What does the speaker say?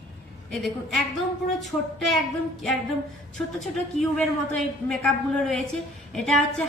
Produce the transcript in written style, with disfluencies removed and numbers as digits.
এই দেখুন, একদম পুরো ছোট্ট, একদম একদম ছোট্ট ছোট কিউবের মতো এই মেকআপগুলো রয়েছে। এটা হচ্ছে।